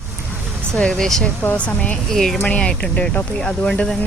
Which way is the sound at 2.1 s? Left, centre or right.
Centre.